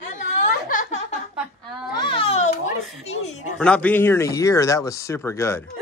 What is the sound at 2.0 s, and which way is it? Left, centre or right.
Baby cry, left.